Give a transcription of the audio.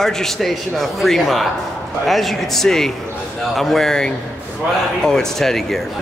Charger station on Fremont. As you can see, I'm wearing Oh It's Teddy gear.